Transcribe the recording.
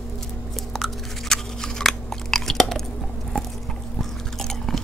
(no speech)